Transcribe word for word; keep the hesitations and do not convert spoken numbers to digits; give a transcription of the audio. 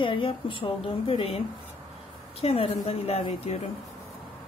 Diğer yapmış olduğum böreğin kenarından ilave ediyorum.